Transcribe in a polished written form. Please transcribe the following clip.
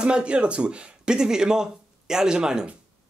Was meint ihr dazu? Bitte wie immer ehrliche Meinung.